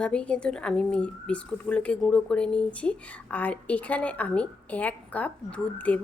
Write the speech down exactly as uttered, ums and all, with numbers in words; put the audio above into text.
এভাবেই কিন্তু আমি বিস্কুটগুলোকে গুঁড়ো করে নিয়েছি। আর এখানে আমি এক কাপ দুধ দেব।